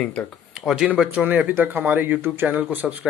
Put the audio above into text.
तक। और जिन बच्चों ने अभी तक हमारे YouTube channel को सब्सक्राइब